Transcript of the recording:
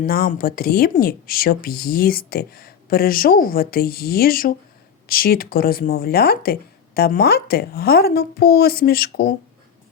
Нам потрібні, щоб їсти, пережовувати їжу, чітко розмовляти та мати гарну посмішку.